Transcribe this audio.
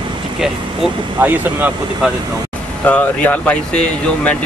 ठीक है। और आइए सर मैं आपको दिखा देता हूँ। रिहाल भाई से जो मैं।